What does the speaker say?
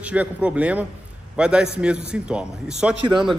Tiver com problema, vai dar esse mesmo sintoma. E só tirando ali.